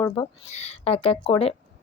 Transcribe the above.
করব এক এক করে।